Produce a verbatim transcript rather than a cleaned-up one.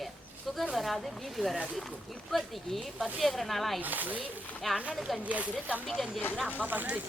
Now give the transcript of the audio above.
Sugar வராது, BP வராது. இப்போதைக்கு பத்து ஏக்கரை நிலம் ஆயிடுச்சு. என் அண்ணனுக்கு அஞ்சு ஏக்கரு, தம்பிக்கு அஞ்சு ஏக்கரு, அப்பா பங்கு வச்சு.